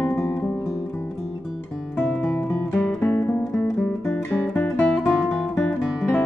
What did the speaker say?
(no speech)